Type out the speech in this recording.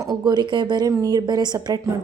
ಗೋರಿಕಾಯಿ ಬೇರೆ ನೀರು ಬೇರೆ ಸಪ್ರೇಟ್.